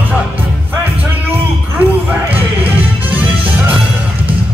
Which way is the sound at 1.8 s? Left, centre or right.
Right.